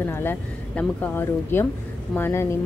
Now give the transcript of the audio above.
நமக்கு ஆரோக்கியம், மன.